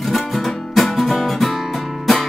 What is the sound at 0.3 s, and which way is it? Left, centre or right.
Music, centre.